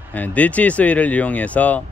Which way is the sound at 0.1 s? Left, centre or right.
Centre.